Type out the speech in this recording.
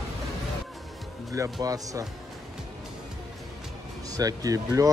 Для баса. Всякие блесны.